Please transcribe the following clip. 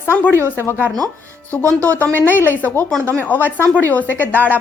સાંભળ્યો હશે વઘારનો. સુગંધ તો તમે નહીં લઈ શકો, પણ તમે અવાજ સાંભળ્યો હશે કે દાળ.